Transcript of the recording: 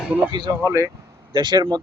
কোনো কিছু হলে দেশের মধ্যে।